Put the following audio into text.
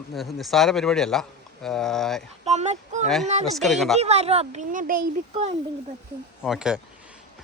നിസ്സാര പരിപാടിയല്ല. റിസ്ക് എടുക്കണ്ട. പിന്നെ ബേബിക്കോ എന്തെങ്കിലും പറ്റും. ഓക്കെ.